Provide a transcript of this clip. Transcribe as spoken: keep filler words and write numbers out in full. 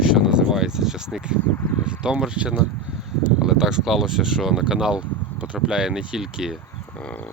Що називається "Часник Житомирщина". Але так склалося, що на канал потрапляє не тільки е,